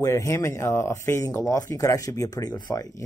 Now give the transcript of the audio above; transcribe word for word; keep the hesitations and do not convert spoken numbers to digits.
Where him and uh, a fading Golovkin could actually be a pretty good fight. You